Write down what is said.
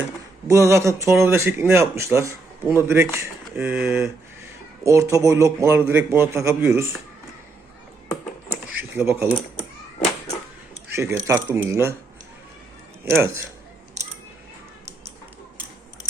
Bu da zaten tornavida şeklinde yapmışlar. Bunu direkt orta boy lokmaları direkt buna takabiliyoruz. Şu şekilde bakalım. Şu şekilde taktım ucuna. Evet.